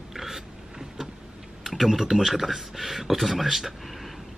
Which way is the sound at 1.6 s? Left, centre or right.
Centre.